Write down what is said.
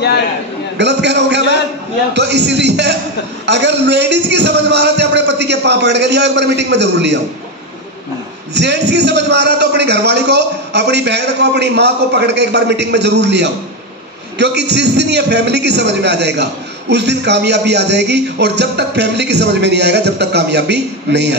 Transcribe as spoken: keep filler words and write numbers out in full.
गलत कह रहा हूं क्या मैं? तो इसलिए अगर लेडीज की समझ में आ रहा है तो अपने पति के पांव पकड़ के लिया, एक बार मीटिंग में जरूर लिया। जेंट्स की समझ में आ रहा है तो अपनी घरवाली को, अपनी बहन को, अपनी माँ को पकड़ के एक बार मीटिंग में जरूर लिया। क्योंकि जिस दिन ये फैमिली की समझ में आ जाएगा उस दिन कामयाबी आ जाएगी, और जब तक फैमिली की समझ में नहीं आएगा जब तक कामयाबी नहीं आएगी।